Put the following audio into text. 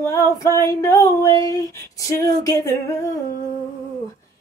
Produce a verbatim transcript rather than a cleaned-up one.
I'll find a way to get through.